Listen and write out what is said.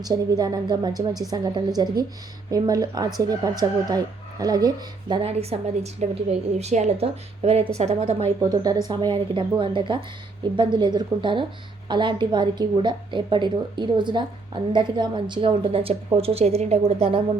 విధానంగా మంచి మంచి సంఘటనలు జరిగి మిమ్మల్ని ఆశ్చర్యపరచబోతాయి. అలాగే ధనానికి సంబంధించినటువంటి విషయాలతో ఎవరైతే సతమతం అయిపోతుంటారో, సమయానికి డబ్బు అందక ఇబ్బందులు ఎదుర్కొంటారో అలాంటి వారికి కూడా ఈ రోజున అందరిగా మంచిగా ఉంటుందని చెప్పుకోవచ్చు. చేతి నిండా కూడా ధనం.